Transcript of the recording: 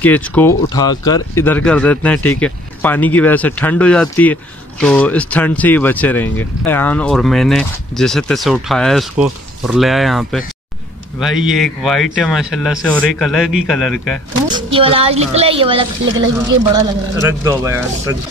Cage को उठाकर इधर कर देते हैं, ठीक है। पानी की वजह से ठंड हो जाती है तो इस ठंड से ही बचे रहेंगे। अयान और मैंने जैसे तैसे उठाया इसको और ले आया यहाँ पे। भाई ये एक वाइट है माशाल्लाह से और एक अलग ही कलर का है। ये वाला आज निकला है, ये वाला कल निकला है, क्योंकि ये बड़ा लग रहा है। रख दो भाई, रख।